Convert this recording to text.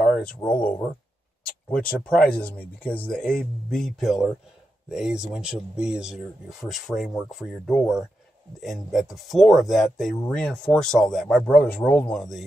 Is rollover, which surprises me because the A-B pillar, the A is the windshield, B is your first framework for your door. And at the floor of that, they reinforce all that. My brother's rolled one of these.